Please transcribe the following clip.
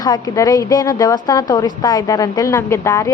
ಹಾಕಿದ್ದಾರೆ, ಇದೇನೋ ದೇವಸ್ಥಾನ ತೋರಿಸ್ತಾ ಇದ್ದಾರೆ ಅಂತೇಳಿ ನಮಗೆ ದಾರಿ.